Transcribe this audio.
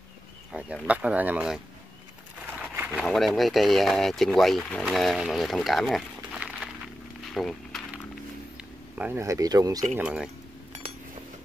Rồi giờ mình bắt nó ra nha mọi người. Mình không có đem cái cây chân quay nên mọi người thông cảm nha. Rung. Máy nó hơi bị rung xíu nha mọi người.